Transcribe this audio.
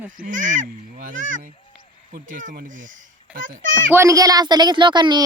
वादच नाही. पुढच्या वेळेस तुम्हाला आता. कोण गेला असतं लगेच लोकांनी.